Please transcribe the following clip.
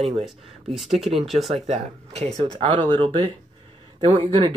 Anyways, but you stick it in just like that. Okay, so it's out a little bit. Then what you're going to